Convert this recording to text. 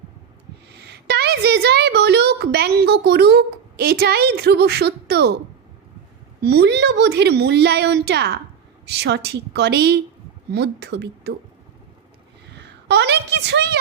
তাই যে যাই বলুক, ব্যঙ্গ করুক, এটাই ধ্রুব সত্য, মূল্যবোধের মূল্যায়নটা সঠিক করে মধ্যবিত্ত। অনেক কিছুই।